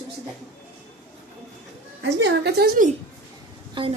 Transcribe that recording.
বসে দেখো। আসবি আমার কাছে? আসবি? আয় না।